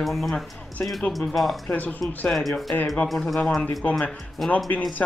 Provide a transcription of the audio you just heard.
Secondo me, se YouTube va preso sul serio e va portato avanti come un hobby iniziale.